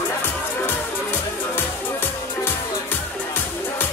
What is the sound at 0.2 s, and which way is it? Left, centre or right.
Music, left.